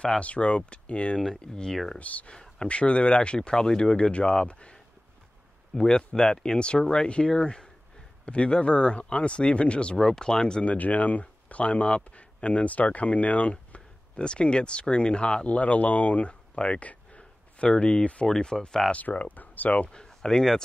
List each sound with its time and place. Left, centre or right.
0.2 s speech: left
2.0 s speech: left
2.3 s speech: centre
2.7 s speech: left
5.8 s speech: centre
10.6 s speech: left
18.2 s speech: centre
18.9 s speech: left
19.9 s a sound: left
20.2 s speech: centre